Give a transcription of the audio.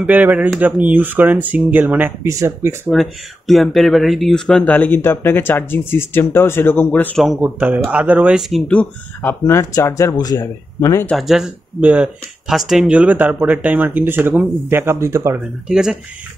অ্যাম্পিয়ারের ব্যাটারি যদি আপনি ইউজ করেন সিঙ্গেল, মানে এক পিস মানে 2 অ্যাম্পিয়ারের ব্যাটারি যদি ইউজ করেন, তাহলে কিন্তু আপনাকে চার্জিং সিস্টেমটাও সেরকম করে স্ট্রং করতে হবে, আদারওয়াইজ কিন্তু আপনার চার্জার বসে যাবে, মানে charger first time জ্বলবে, তারপরের টাইম আর কিন্তু সেরকম ব্যাকআপ দিতে পারবে না, ঠিক আছে।